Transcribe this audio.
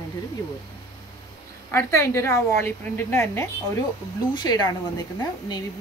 അതിന്റെ ഒരു വ്യൂ വരുന്നത്. അടുത്ത അതിന്റെ ഒരു ആ വാളി പ്രിൻറ്റിന്റെ തന്നെ ഒരു ബ്ലൂ ഷെയ്ഡാണ് വന്നിരിക്കുന്നത്. നേവി.